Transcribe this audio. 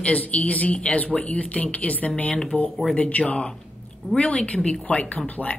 As easy as what you think is the mandible or the jaw. Really can be quite complex.